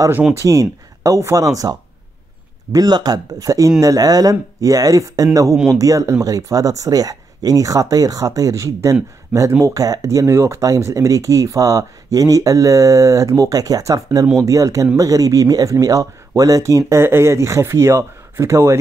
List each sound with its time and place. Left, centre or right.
0.3 s speech: right
2.7 s speech: right
3.3 s speech: right
17.0 s speech: right